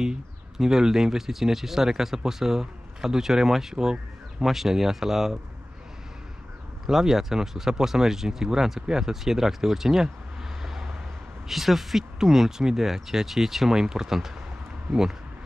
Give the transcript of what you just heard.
Nivelul de investiții necesare ca să poți să aduci o mașină din asta la viață, nu știu, să poți să mergi în siguranță cu ea, să-ți fie drag să te urci în ea și să fii tu mulțumit de ea, ceea ce e cel mai important. Bun.